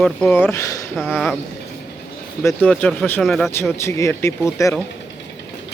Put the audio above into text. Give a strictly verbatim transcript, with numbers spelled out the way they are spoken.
পর বেতুয়া চরফ্যাশনের আছে হচ্ছে গিয়ে টিপু তেরো।